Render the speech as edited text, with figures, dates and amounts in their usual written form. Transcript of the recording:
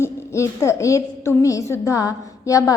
येत तुम्ही सुद्धा या.